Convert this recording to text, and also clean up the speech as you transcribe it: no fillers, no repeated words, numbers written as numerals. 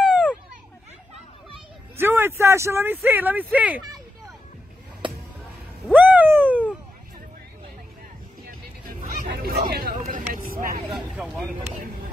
Do it, Sasha. Let me see. Let me see. Woo!